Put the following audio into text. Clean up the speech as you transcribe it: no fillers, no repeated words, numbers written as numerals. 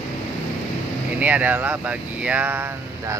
Ini adalah bagian dalam.